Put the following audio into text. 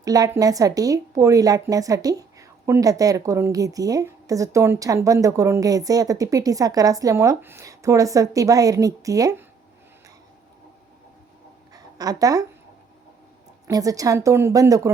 लाटण्यासाठी, पोळी लाटण्यासाठी उंडा तयार करून घेते आहे. त्याचं तोंड छान बंद करून घ्यायचं आहे. आता ती पिठी साखर असल्यामुळं थोडंसं ती बाहेर निघते आहे. आता याचं छान तोंड बंद करून.